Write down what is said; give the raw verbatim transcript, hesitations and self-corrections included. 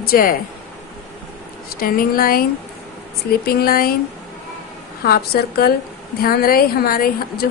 J. Standing line, sleeping line, half circle. ध्यान रहे हमारे जो।